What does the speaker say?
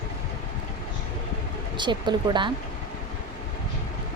చెప్పులు కూడా.